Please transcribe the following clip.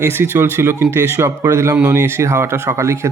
AC চলছিল, কিন্তু AC of করে দিলাম। ননি এসির হাওয়াটা সকালেই খেতে।